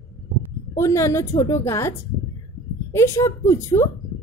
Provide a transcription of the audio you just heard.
অন্যান্য ছোট গাছ, এই সব কিছু।